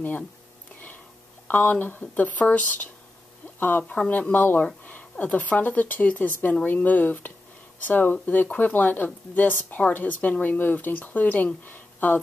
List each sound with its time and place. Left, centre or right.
1.5 s speech: left
3.9 s speech: centre